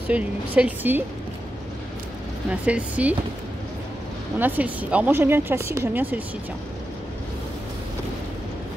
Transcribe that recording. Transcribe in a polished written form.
Celle-ci. On a celle-ci. On a celle-ci. Alors moi j'aime bien le classique, j'aime bien celle-ci, tiens.